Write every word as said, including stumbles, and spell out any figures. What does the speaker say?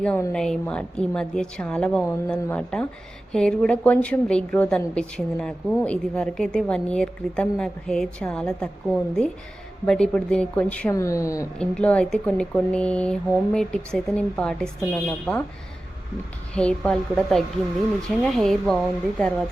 ఉన్నాయి మా ఈ మధ్య చాలా బాగుందన్నమాట. హెయిర్ కూడా కొంచెం రీగ్రోత్ అనిపించింది నాకు. ఇది వరకు అయితే వన్ ఇయర్ క్రితం నాకు హెయిర్ చాలా తక్కువ ఉంది. బట్ ఇప్పుడు దీనికి కొంచెం ఇంట్లో అయితే కొన్ని కొన్ని home made tips అయితే నేను పాటిస్తున్నాను అబ్బా. హెయిర్ ఫాల్ కూడా తగ్గింది. నిజంగా హెయిర్ బాగుంది. తర్వాత.